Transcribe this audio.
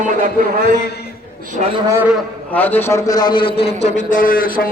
Mohammad Abdul high, শানিহার হাজি সরকার আমির উদ্দিন উচ্চ বিদ্যালয়ের।